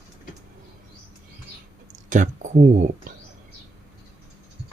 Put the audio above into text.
จับคู่